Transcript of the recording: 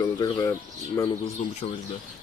Olacaq və mən uduzdum bu challenge-da.